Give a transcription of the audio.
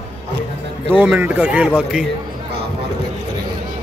2 minute का खेल बाकी।